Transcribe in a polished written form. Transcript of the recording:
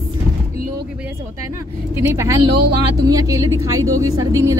इन लोगों की वजह से होता है ना कि नहीं पहन लो, वहाँ तुम ही अकेले दिखाई दोगी, सर्दी नहीं।